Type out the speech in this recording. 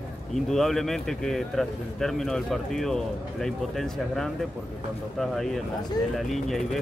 Indudablemente que tras el término del partido la impotencia es grande, porque cuando estás ahí en la línea y ves